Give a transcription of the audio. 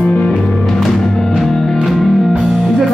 이제.